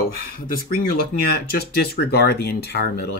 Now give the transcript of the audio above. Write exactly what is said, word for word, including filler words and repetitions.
The screen you're looking at, just disregard the entire middle.